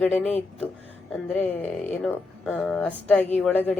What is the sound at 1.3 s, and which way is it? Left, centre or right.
A woman's voice, centre.